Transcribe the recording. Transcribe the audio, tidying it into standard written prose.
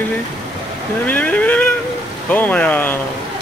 Mira, mira, mira, mira, mira. Toma ya.